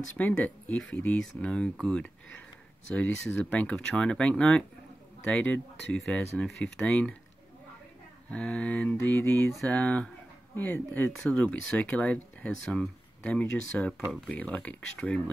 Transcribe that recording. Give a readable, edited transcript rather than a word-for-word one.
Spend it if it is no good. So this is a Bank of China banknote dated 2015, and it is yeah, it's a little bit circulated, has some damages, so probably like extremely